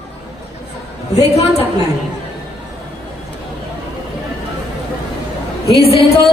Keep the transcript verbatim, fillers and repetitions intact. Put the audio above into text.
The contact man. He's.